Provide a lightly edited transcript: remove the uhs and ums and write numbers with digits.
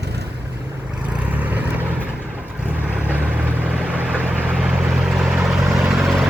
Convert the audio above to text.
(no speech)